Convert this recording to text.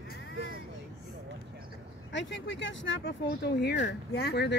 I think we can snap a photo here. Yeah. Where